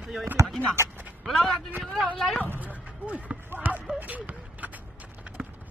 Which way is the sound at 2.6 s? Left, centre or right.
Right.